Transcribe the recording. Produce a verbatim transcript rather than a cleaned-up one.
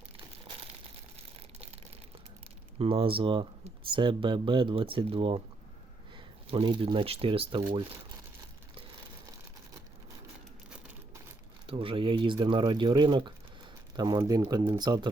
Назва C B B двадцять два. Вони йдуть на чотириста вольт. Тоже я їздив на радіоринок, там один конденсатор.